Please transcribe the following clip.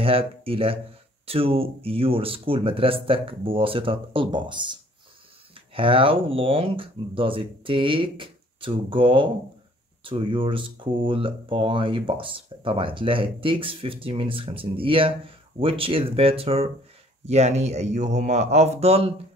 إلى to your school، مدرستك، بواسطة الباص؟ How long does it take to go to your school by bus؟ طبعا قالت لها it takes 50 minutes، 50 دقيقة. Which is better؟ يعني أيهما أفضل؟